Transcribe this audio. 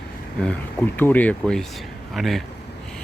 Культури якоїсь, а не.